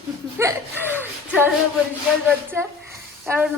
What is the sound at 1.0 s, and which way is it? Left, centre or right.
Music, centre.